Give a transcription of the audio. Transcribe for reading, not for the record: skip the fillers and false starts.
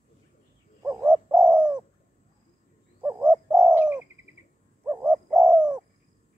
(no speech)